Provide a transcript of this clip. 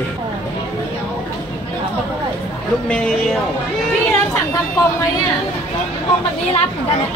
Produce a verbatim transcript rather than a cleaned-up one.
ลูกแมว พี่รับสั่งทำกรงไหมเนี่ย กรงแบบนี้รับเหมือนกันเนี่ย